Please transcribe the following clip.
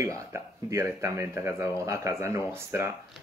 Arrivata direttamente a casa nostra.